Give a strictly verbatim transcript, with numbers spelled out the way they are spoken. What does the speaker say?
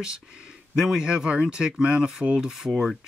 Then we have our intake manifold for